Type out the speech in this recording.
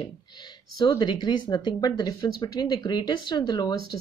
So the degree is nothing but the difference between the greatest and the lowest.